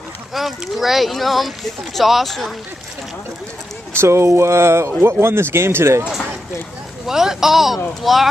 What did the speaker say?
Great, you know, it's awesome. So, what won this game today? What? Oh, block.